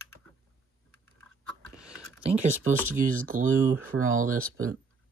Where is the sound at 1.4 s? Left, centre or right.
Centre.